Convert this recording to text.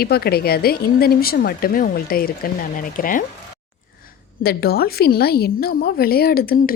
கண்டிப்பாக கிடைக்காது. இந்த நிமிஷம் மட்டுமே உங்கள்கிட்ட இருக்குன்னு நான் நினைக்கிறேன். இந்த டால்ஃபின்லாம் என்னமா விளையாடுதுன்னு.